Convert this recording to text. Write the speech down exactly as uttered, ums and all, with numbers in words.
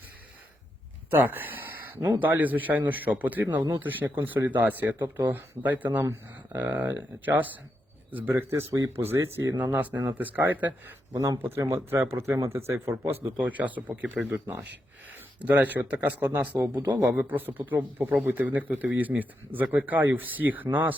Так, ну далі, звичайно, що? Потрібна внутрішня консолідація. Тобто дайте нам е, час зберегти свої позиції, на нас не натискайте, бо нам потрима, треба протримати цей форпост до того часу, поки прийдуть наші. До речі, от така складна словобудова, ви просто потро- попробуйте вникнути в її зміст. Закликаю всіх нас.